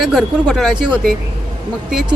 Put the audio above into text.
घरकुल घोटाळ्याचे होते, मग ते.